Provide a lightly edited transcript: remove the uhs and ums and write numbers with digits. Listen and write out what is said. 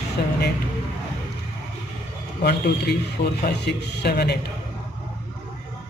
7 8 1 2 3 4 5 6 7 8.